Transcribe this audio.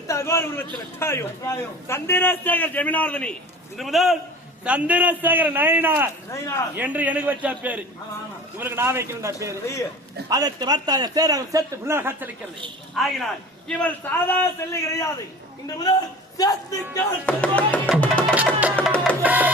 அகோர உருவத்தில் வெட்டாயோ சந்திரசேகர் ஜெமினார்தனி இன்று முதல் சந்திரசேகர் நயினார் என்று எனக்கு வச்ச பேரு. இவருக்கு நான் வைக்கிறேன் பேரு. அதற்கு வார்த்தாய சேரகம் சேர்த்து புல்லாக செலுக்கிறது. ஆகினால் இவள் சாதா செல்லு கிடையாது. இன்று முதல் சேர்த்துக்கால் செல்வாய்.